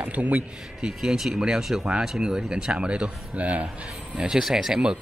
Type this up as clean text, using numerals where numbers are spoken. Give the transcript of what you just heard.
Thông minh thì khi anh chị mà đeo chìa khóa trên người thì cần chạm vào đây thôi là chiếc xe sẽ mở.